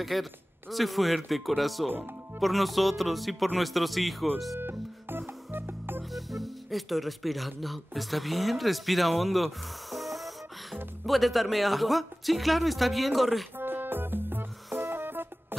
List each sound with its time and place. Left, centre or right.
0.0 s speech: centre
4.6 s music: right
6.1 s speech: centre
13.6 s music: right